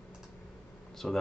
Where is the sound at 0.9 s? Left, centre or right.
Centre.